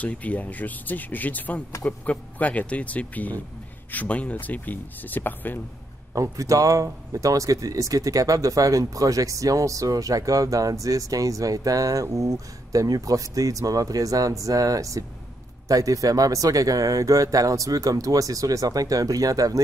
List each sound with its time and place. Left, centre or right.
0.0 s speech: left
6.1 s speech: right